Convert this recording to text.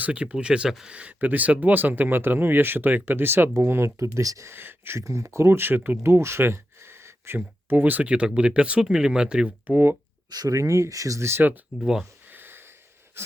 Висоті виходить 52 см. Ну, я вважаю, як 50, бо воно тут десь чуть коротше, тут довше. В общем, по висоті так буде 500 мм, по ширині 62.